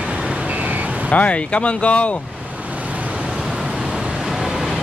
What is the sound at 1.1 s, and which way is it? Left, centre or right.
Speech, left.